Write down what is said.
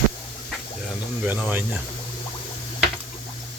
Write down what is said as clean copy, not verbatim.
야, 넌 왜 나와 있냐?